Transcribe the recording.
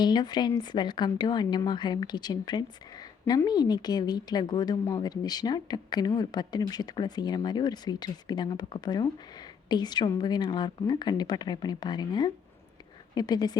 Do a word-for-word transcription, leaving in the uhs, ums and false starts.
Hello friends, welcome to Annam Aharam kitchen. Friends, நம்ம இன்றைக்கி வீட்டில் கோதுமை மாவு இருந்துச்சுன்னா டக்குன்னு ஒரு பத்து நிமிஷத்துக்குள்ளே செய்கிற மாதிரி ஒரு ஸ்வீட் ரெசிபி தாங்க பார்க்க போகிறோம். டேஸ்ட் ரொம்பவே நல்லாயிருக்குங்க. கண்டிப்பாக ட்ரை பண்ணி பாருங்கள். இப்போ இதை.